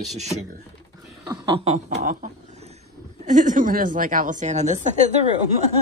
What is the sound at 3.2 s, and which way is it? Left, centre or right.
A woman's voice, right.